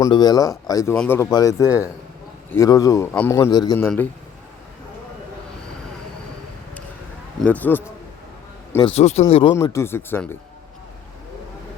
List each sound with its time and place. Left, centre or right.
0.0 s speech: centre
7.4 s speech: centre
8.9 s speech: left; by 10.3 s centre